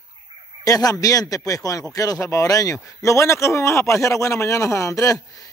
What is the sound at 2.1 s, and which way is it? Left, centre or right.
Speech, left.